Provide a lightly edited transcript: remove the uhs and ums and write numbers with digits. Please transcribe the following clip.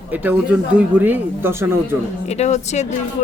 এটা ওজন 2 ভরি 10 আনা ওজন। এটা হচ্ছে 2।